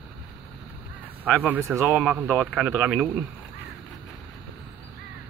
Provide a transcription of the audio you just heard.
Einfach ein bisschen sauber machen, dauert keine 3 Minuten.